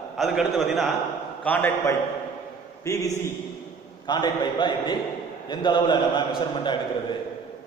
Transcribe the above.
அதுக்கடுத்து பார்த்தீங்கன்னா contact pipe, PVC contact பைப்பை எப்படி எந்த அளவில் நம்ம மெஷர்மெண்ட்டாக எடுக்கிறது.